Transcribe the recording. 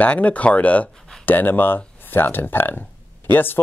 Magna Carta Denima Fountain Pen. Yes,